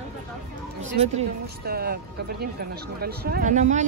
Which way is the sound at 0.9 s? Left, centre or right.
Right.